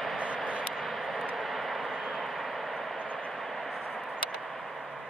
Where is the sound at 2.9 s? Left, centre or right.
Left.